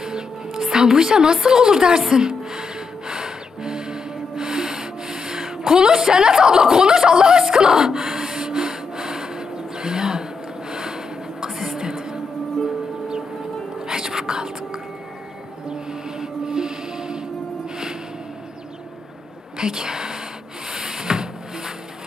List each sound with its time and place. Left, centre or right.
0.0 s music: right
7.4 s gasp: right
10.7 s a sound: right
11.8 s music: right
13.7 s whispering: right
15.7 s music: right
19.6 s a sound: right